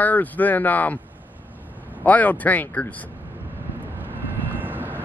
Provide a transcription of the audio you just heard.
Cars than oil tankers.